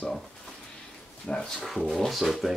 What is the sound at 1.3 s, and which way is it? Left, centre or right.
Speech, centre.